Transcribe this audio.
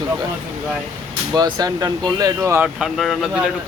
বা স্নান টান করলে একটু আর ঠান্ডা ঠান্ডা দিলে একটু।